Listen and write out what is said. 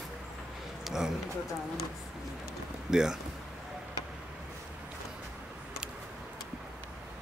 Yeah.